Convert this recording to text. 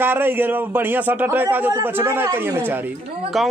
रह गए बढ़िया सटट है का जो तू बचबे नहीं करिए बेचारी।